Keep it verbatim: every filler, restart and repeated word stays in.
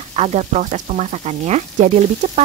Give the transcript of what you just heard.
agar proses pemasakannya jadi lebih cepat.